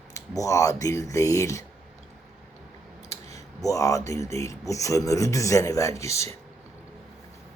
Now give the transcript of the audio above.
Bu adil değil. Bu adil değil. Bu sömürü düzeni vergisi.